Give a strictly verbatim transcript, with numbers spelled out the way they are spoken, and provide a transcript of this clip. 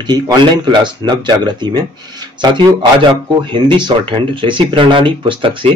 की online class नव जागृति में। साथियों, आज आपको हिंदी शॉर्ट हैंड ऋषि प्रणाली पुस्तक से।